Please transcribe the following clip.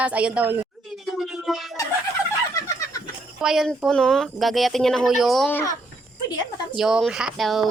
Ayun daw yung. Ayun po, no. Gagayatin niya na ho yung hotdog.